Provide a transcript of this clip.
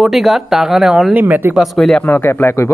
Security guard, তাৰ কাৰণে only matric pass কৰিলে আপোনালোকে এপ্লাই কৰিব।